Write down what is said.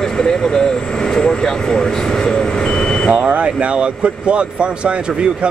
It's been able to work out for us. So. All right, now a quick plug, Farm Science Review coming.